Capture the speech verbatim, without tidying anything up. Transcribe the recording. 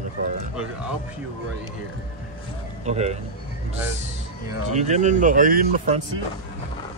The car. Look, I'll pee right here. Okay. As, you know. You getting in the? Are you in the front seat?